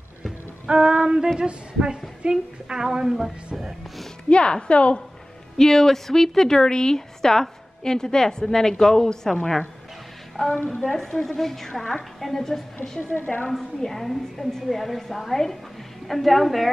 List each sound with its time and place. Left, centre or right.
0.7 s a sound: right
4.3 s a woman's voice: left
5.6 s a woman's voice: centre
10.5 s a woman's voice: left
10.8 s a woman's voice: centre